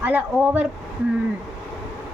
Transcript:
అలా ఓవర్.